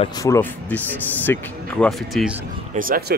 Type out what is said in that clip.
Like full of these sick graffitis. It's actually